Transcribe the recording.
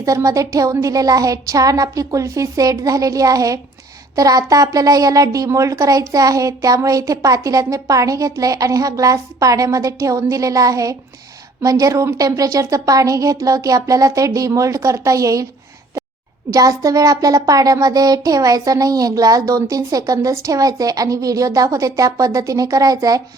फ्रीझरमध्ये ठेवून दिलेला आहे. छान आपली कुल्फी सेट झालेली आहे. तर आता आपल्याला याला डिमोल्ड करायचं आहे. त्यामुळे इथे पातेल्यात मी पाणी घेतलं आहे आणि हा ग्लास पाण्यामध्ये ठेवून दिलेला आहे. म्हणजे रूम टेम्परेचरचं पाणी घेतलं की आपल्याला ते डिमोल्ड करता येईल. जास्त वेळ आपल्याला पाण्यामध्ये ठेवायचा नाही आहे ग्लास, 2-3 सेकंदच ठेवायचं आहे आणि व्हिडिओ दाखवते त्या पद्धतीने करायचं आहे.